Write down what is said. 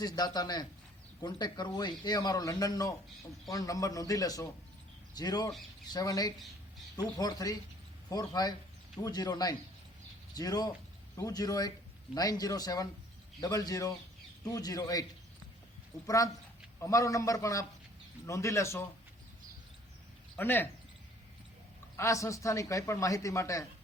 દાતાને contact કરવો હોય એ અમારો લંડનનો પણ નંબર નોંધી લેશો: 07824345209, 0208907 00208. ઉપરાંત અમારો નંબર પણ આપ નોંધી લેશો અને આ સંસ્થાની કંઈ પણ માહિતી માટે.